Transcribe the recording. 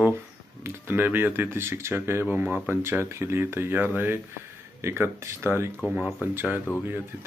जितने भी अतिथि शिक्षक है वो महापंचायत के लिए तैयार रहे। 31 तारीख को महापंचायत होगी। अतिथि।